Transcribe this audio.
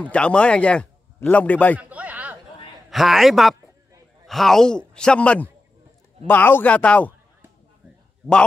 Chợ Mới An Giang, Long Điền Bi. Hải Mập, Hậu Xăm Mình, Bảo Gà Tàu, Bảo.